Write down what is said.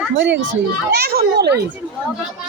মরে গেছে। এখন বলে।